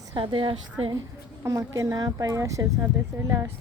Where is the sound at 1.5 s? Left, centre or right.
Right.